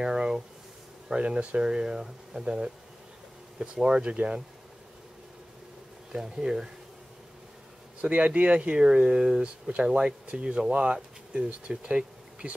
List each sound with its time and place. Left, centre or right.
0.0 s a sound: centre
1.2 s speech: right
6.1 s speech: centre
8.0 s a man's voice: right